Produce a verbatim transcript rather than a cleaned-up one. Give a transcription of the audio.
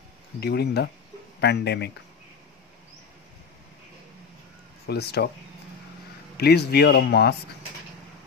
During the pandemic. Full stop. Please wear a mask.